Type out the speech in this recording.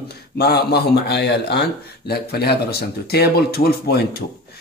ما هو معايا الآن، فلهذا رسمته. Table 12.2.